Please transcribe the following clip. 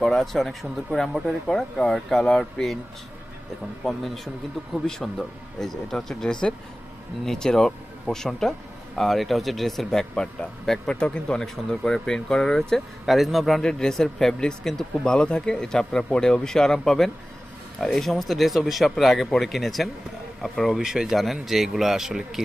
করা আছে, অনেক সুন্দর করে এমব্রয়ডারি করা, আর কালার প্রিন্ট দেখুন কম্বিনেশন কিন্তু খুবই সুন্দর। এই যে এটা হচ্ছে ড্রেসের নিচের পোর্শনটা, আর এটা হচ্ছে ড্রেসের ব্যাক পার্টটা। ব্যাক পার্টটাও কিন্তু অনেক সুন্দর করে প্রিন্ট করা রয়েছে। কারিজমা ব্র্যান্ডের ড্রেসের ফ্যাব্রিক্স কিন্তু খুব ভালো থাকে, এটা আপনারা পরে অবশ্যই আরাম পাবেন। আর এই সমস্ত ড্রেস অবশ্যই আপনারা আগে পরে কিনেছেন, আপনারা অবশ্যই জানেন যে এগুলো আসলে কি।